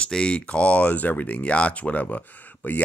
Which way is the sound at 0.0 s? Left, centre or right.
Centre.